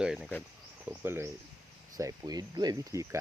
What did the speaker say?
ยนะครับ ผมก็เลยใส่ปุ๋ยด้วยวิธีการ